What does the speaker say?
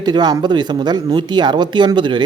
8 രൂപ 50 പൈസ മുതൽ 169 രൂപ വരെ.